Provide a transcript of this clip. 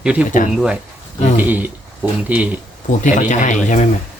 อยู่ที่ภูมิด้วย อยู่ที่ภูมิที่ ภูมิที่เขาจะให้ใช่ไหมแม่